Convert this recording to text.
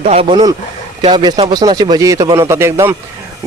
डाळ बनवून त्या बेसनापासून अशी भजी इथं बनवतात एकदम.